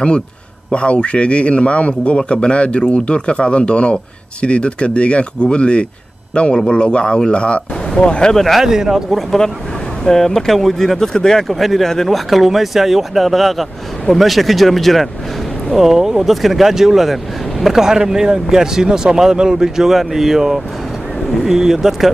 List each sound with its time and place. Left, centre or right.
0.7 s a man's voice: left
8.4 s speech: centre
8.6 s speech: centre
10.0 s speech: centre
11.0 s speech: centre
11.4 s speech: centre
12.3 s speech: centre
15.7 s speech: centre